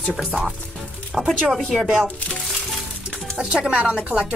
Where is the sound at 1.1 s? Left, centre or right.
Centre.